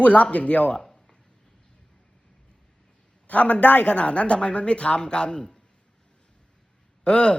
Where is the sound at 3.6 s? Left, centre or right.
Left.